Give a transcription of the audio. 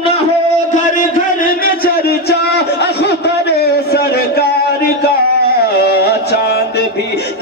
न हो घर घर में चर्चा अख्तर सरकार का, चांद भी।